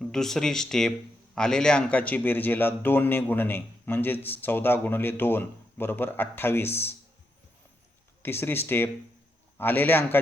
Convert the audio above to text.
दुसरी स्टेप, आलेल्या अंकाची बेरजेला 2ने गुणणे, म्हणजेच 14 गुणिले 2 बरोबर 28. तिसरी स्टेप, आलेल्या अंकाची.